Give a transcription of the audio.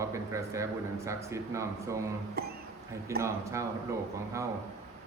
เป็นกระแสบุญอันศักดิ์สิทธิ์น้อมส่งให้พี่น้องชาวโลกของเฮา